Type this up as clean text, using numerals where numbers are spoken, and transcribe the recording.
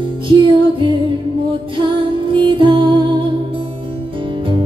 기억을 못합니다.